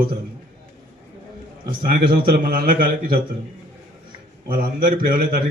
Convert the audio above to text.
పోతారు. ఆ స్థానిక సంస్థలు మళ్ళీ అల్ల కాలేజ్ తీసేస్తారు. వాళ్ళందరూ ఇప్పుడు ఎవరైతే.